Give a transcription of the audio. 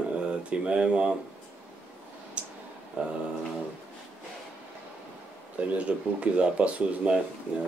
týmem a téměř do půlky zápasu jsme